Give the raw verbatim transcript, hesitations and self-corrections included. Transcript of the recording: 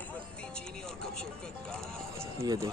ये देखिए।